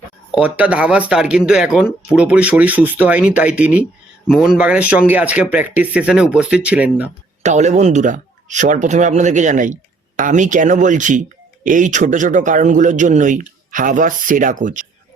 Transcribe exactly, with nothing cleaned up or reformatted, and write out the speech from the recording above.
অর্থাৎ হাবাস তার কিন্তু এখন পুরোপুরি শরীর সুস্থ হয়নি, তাই তিনি মোহনবাগানের সঙ্গে আজকে প্র্যাকটিস সেশনে উপস্থিত ছিলেন না। তাহলে বন্ধুরা, সবার প্রথমে আপনাদেরকে জানাই আমি কেন বলছি এই ছোট ছোট কারণগুলোর জন্যই হাবাস সেরা কোচ।